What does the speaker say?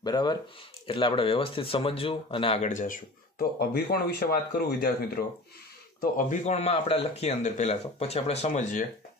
બરાબર? એટલે આપણે વ્યવસ્થિત સમજવું અને આગળ જશું. તો અભિકોણ વિશે વાત કરું વિદ્યાર્થી મિત્રો, તો અભિકોણમાં આપણે લખીએ અંદર પહેલાં તો, પછી આપણે સમજીએ.